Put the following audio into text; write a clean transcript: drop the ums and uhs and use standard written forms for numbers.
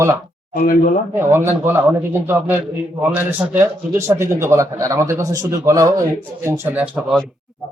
গলা। অনলাইন গলা। হ্যাঁ, অনলাইন গলা। অনেকে কিন্তু আপনার অনলাইনের সাথে টুপির সাথে কিন্তু গলা থাকে, আর আমাদের কাছে শুধু গলাও ইনশাল্লাহ এক্সট্রা পাওয়া যায়।